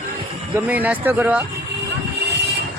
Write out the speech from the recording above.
ગમે એ નાસ્તો કરવા.